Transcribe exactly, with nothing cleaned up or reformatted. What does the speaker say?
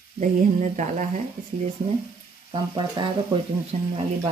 दही हमने डाला है इसलिए इसमें कम पड़ता है, तो कोई टेंशन वाली बात।